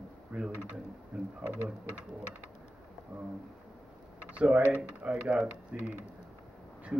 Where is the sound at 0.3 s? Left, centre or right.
Right.